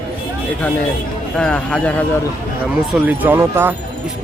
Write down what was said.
এখানে হাজার হাজার মুসল্লি জনতা।